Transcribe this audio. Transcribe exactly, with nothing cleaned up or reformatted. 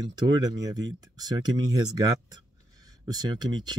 Redentor da minha vida, o Senhor que me resgata, o Senhor que me tira.